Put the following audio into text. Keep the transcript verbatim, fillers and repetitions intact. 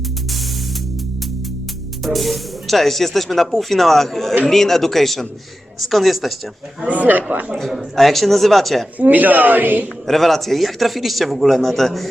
Cześć, jesteśmy na półfinałach Lean Education. Skąd jesteście? Z Nakła. A jak się nazywacie? Midori. Rewelacja. Jak trafiliście w ogóle na te